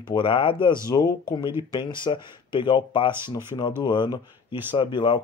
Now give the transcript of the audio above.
Temporadas ou, como ele pensa, pegar o passe no final do ano e sabe lá.